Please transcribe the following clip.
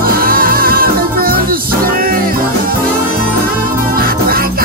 Make me understand. I think.